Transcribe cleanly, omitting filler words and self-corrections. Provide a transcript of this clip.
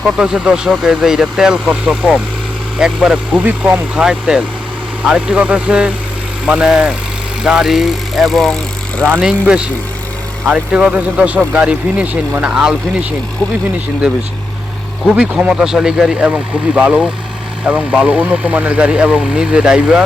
কথা হচ্ছে দর্শক, এই যে এটা তেল খরচ কম, একবারে খুবই কম খায় তেল। আরেকটি কথা হচ্ছে মানে গাড়ি এবং রানিং বেশি। আরেকটি কথা হচ্ছে দর্শক, গাড়ি ফিনিশিং মানে আল ফিনিশিং খুবই ফিনিশিং দেয় বেশি, খুবই ক্ষমতাশালী গাড়ি এবং খুবই ভালো এবং ভালো উন্নত মানের গাড়ি এবং নিজে ড্রাইভার।